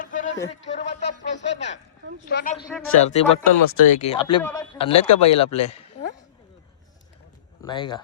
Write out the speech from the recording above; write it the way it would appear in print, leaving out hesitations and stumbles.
शर्ती बघतो मस्त आहे की. आपले आणलेत का बैल आपले? नाही का?